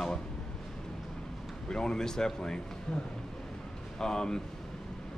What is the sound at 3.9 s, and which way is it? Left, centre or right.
Speech, centre.